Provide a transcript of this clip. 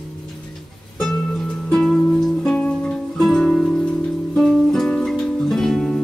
(no speech)